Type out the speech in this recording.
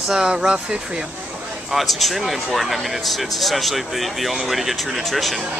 Raw food for you? It's extremely important. I mean, it's essentially the only way to get true nutrition.